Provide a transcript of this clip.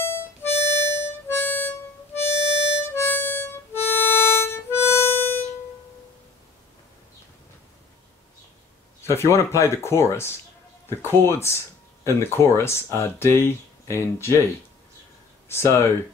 So if you want to play the chorus, the chords in the chorus are D and G. So